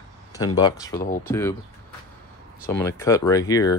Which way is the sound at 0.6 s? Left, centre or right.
Centre.